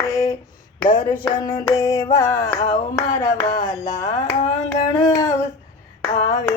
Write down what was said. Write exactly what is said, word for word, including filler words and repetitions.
રે. દર્શન દેવા આવો મારા વાલા, આંગણ આવ્યો.